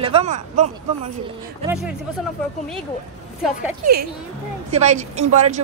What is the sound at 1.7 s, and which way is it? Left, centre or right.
Speech, centre.